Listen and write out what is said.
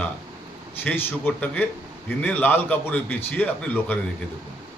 সেই শুকরটাকে এনে লাল কাপড়ে পেঁচিয়ে আপনি লকারে রেখে দেবেন।